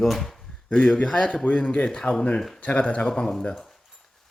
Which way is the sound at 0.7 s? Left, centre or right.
Left.